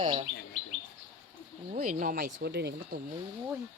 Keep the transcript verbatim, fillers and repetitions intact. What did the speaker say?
อ อุ้ยหน่อไม้สดด้วยนี่ก็มาต้มอุ้ย